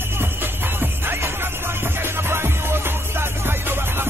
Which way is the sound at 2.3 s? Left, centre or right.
Right.